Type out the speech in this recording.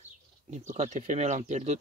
Din păcate, femeia l-am pierdut.